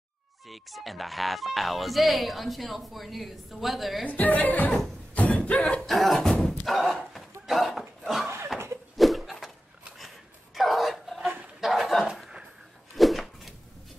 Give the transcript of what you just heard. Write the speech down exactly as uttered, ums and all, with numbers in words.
Six and a half hours. Today on Channel four News, the weather.